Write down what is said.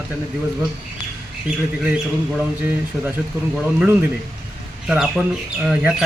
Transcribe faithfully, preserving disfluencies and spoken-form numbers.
त्यांनी दिवसभर इकडे तिकडे हे करून गोडाऊनचे शोधाशोध करून गोडाऊन मिळून दिले. तर आपण अ, ह्या.